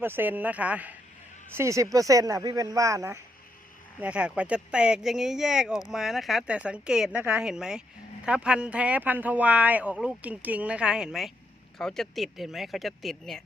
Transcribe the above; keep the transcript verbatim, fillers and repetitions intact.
เปอร์เซ็นต์นะคะ สี่สิบเปอร์เซ็นต์อ่ะพี่เป็นว่านะ เนี่ยค่ะกว่าจะแตกอย่างนี้แยกออกมานะคะ แต่สังเกตนะคะเห็นไหมถ้าพันธุ์แท้พันธุ์ทวายออกลูกจริง ๆนะคะ เห็นไหมเขาจะติดเห็นไหมเขาจะติดเนี่ย